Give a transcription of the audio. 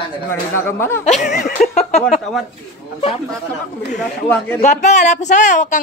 Mana na ka mana? Awan, awan. Awan. Gapa nga, dapat sa, wag kang.